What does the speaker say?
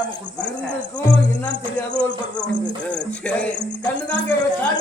விருந்துக்கும் என்னன்னு தெரியாத ரோல் பண்றவனுக்கு. சரி. கண்ணு தான் கேட்கற.